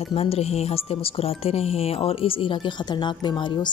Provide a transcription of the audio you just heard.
सेहतमंद रहें, हंसते मुस्कुराते रहें और इस ईरा के ख़तरनाक बीमारियों।